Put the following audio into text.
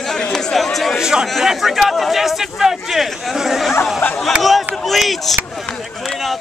We forgot to disinfect it! Who has the bleach?